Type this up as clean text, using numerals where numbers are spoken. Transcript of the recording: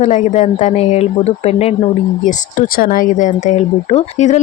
ಆಗಿದೆ ಅಂತಾನೆ ಹೇಳ್ಬೋದು. ಪೆಂಡೆಂಟ್ ನೋಡಿ ಎಷ್ಟು ಚೆನ್ನಾಗಿದೆ ಅಂತ ಹೇಳ್ಬಿಟ್ಟು. ಇದ್ರಲ್ಲಿ.